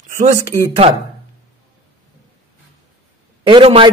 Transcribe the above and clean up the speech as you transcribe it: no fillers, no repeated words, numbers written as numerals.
शुष्क ईथर। एरोमाइड।